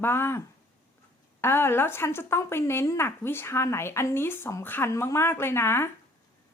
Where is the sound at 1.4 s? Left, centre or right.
Left.